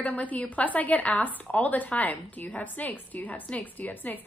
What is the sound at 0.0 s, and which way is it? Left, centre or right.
A woman's voice, left.